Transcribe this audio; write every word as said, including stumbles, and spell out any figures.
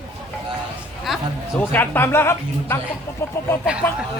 ดูการตำแล้วครับดังป๊อกป๊อกป๊อกป๊อกป๊อกป๊อก